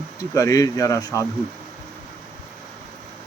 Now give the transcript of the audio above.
সত্যিকারের যারা সাধু।